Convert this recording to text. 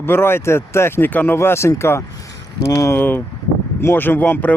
Вибирайте, техніка новесенька. Можемо вам привезти.